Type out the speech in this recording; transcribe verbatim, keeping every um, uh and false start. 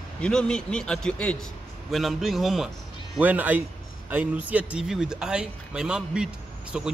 You know me, me at your age, when I'm doing homework, when I I nusia T V with eye, my mom beat kisoko.